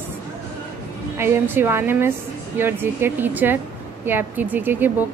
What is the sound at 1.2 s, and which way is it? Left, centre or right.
A woman's voice, centre.